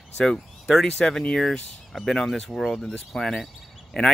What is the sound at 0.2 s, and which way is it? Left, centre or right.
Speech, centre.